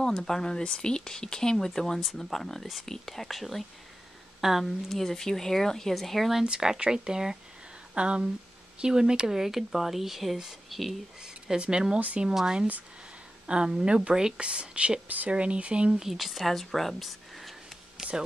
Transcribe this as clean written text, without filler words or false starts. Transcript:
On the bottom of his feet. He came with the ones on the bottom of his feet, actually. He has a few hair. He has a hairline scratch right there. He would make a very good body. He has minimal seam lines, no breaks, chips, or anything. He just has rubs. So.